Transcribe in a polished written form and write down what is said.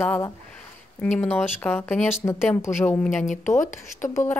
Немножко. Конечно, темп уже у меня не тот, что был.